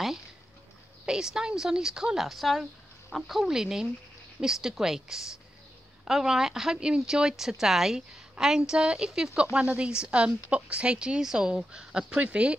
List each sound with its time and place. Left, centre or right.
1.0 s speech: centre